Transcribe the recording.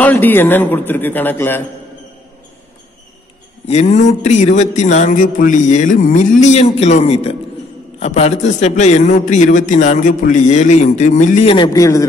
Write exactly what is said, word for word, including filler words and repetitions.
D என்னன்னு கொடுத்துருக்கு கணக்கில், எண்ணூற்றி இருபத்தி நான்கு புள்ளி ஏழு மில்லியன் கிலோமீட்டர். அப்போ அடுத்த ஸ்டெப்ல எண்ணூற்றி இருபத்தி நான்கு புள்ளி ஏழு இன்ட்டு மில்லியன் எப்படி எழுதுறது?